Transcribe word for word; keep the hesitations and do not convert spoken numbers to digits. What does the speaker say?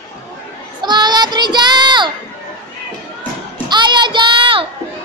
Semangat Rijal. Ayo Jal.